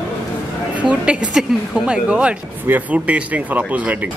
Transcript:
Food tasting, oh my god. We are food tasting for Appu's wedding.